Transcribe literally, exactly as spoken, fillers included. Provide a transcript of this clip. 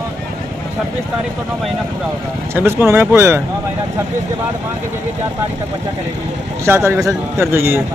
छब्बीस तारीख को नौ महीना पूरा होगा। छब्बीस को नौ महीना पूरा होगा। नौ महीना छब्बीस के बाद मान के चलिए चार तारीख तक बच्चा करेगी। चार तारीख बच्चा कर देगी।